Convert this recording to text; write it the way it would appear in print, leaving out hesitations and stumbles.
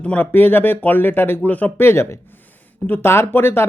তোমরা পেয়ে যাবে, কল লেটার এগুলো সব পেয়ে যাবে। কিন্তু তারপরে তার